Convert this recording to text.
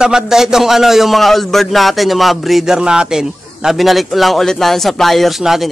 Tamad na itong ano, yung mga old bird natin, yung mga breeder natin, na binalik lang ulit natin sa flyers natin.